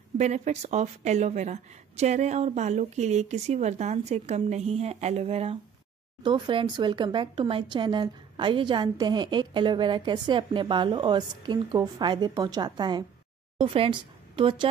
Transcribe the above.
Benefits of aloe vera. चेहरे और बालों के लिए किसी वरदान से कम नहीं है एलोवेरा। तो friends, welcome back to my channel. आइए जानते हैं एक एलोवेरा कैसे अपने बालों और स्किन को फ़ायदे पहुंचाता है। तो फ्रेंड्स, त्वचा।